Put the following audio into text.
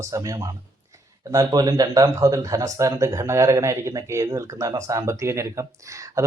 സമയമാണ്. എന്നാൽ പോലും രണ്ടാം ഭാവത്തിൽ ധനസ്ഥാനത്ത് ഘടനകാരകനായിരിക്കുന്ന കേതു നിൽക്കുന്ന കാരണം സാമ്പത്തിക ഞെരുക്കം.